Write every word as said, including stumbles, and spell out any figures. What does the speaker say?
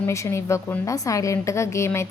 ఇవ్వకుండా సైలెంట్గా గేమ్ అయితే.